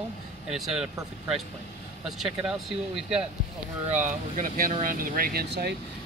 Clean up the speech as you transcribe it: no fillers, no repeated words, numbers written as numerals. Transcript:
And it's at a perfect price point. Let's check it out, see what we've got. We're going to pan around to the right-hand side.